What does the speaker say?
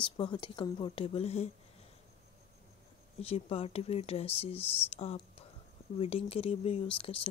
बहुत ही कंफर्टेबल हैं। ये party wear dresses आप वेडिंग के लिए भी यूज़ कर सकते।